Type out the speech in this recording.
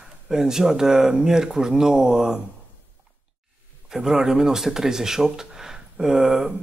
În ziua de miercuri 9 februarie 1938,